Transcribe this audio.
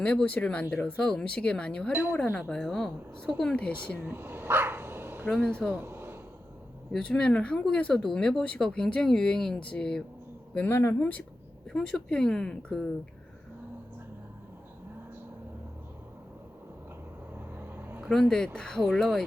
우메보시를 만들어서 음식에 많이 활용을 하나 봐요. 소금 대신. 그러면서 요즘에는 한국에서도 우메보시가 굉장히 유행인지 웬만한 홈쇼핑 그런데 다 올라와.